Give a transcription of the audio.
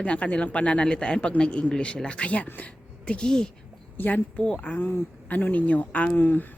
Ang kanilang pananalitaan pag nag-English sila. Kaya, tigi, yan po ang ano ninyo, ang